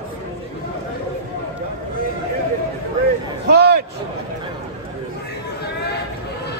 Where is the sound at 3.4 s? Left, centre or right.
Right.